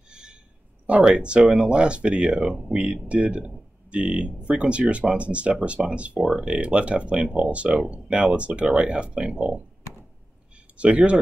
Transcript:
All right, so in the last video, we did the frequency response and step response for a left half plane pole. So now let's look at a right half plane pole. So here's our